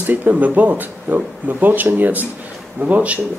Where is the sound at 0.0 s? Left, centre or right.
Right.